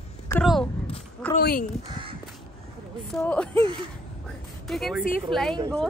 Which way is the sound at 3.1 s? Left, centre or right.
Centre.